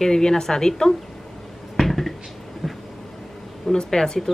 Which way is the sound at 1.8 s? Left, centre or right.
Centre.